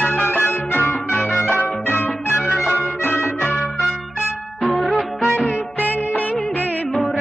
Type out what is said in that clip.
കുറുക്കൻ പെണ്ണിന്റെ.